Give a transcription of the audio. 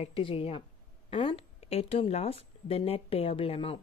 ചെയ്യാം. And ഏറ്റവും last, the net payable amount.